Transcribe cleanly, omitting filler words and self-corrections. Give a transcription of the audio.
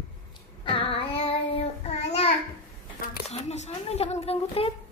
Sana, sana, jangan ganggu Tete.